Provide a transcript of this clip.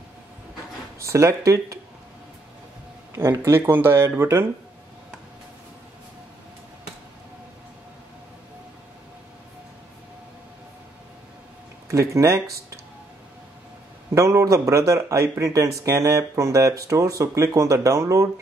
Select it and click on the add button. Click next. Download the Brother iPrint and Scan app from the App Store. So click on the download.